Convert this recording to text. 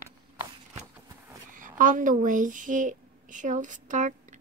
On the way, she'll start.